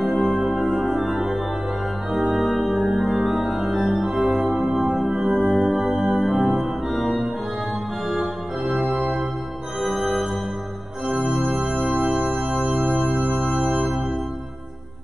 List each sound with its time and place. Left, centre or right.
0.0 s music: centre
2.3 s organ: centre
5.7 s music: centre
8.1 s organ: centre
11.5 s music: centre
11.8 s music: centre
12.1 s music: right
12.9 s music: centre